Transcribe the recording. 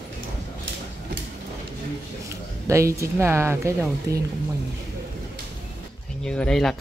Đây chính là cái đầu tiên của mình. Hình như ở đây là.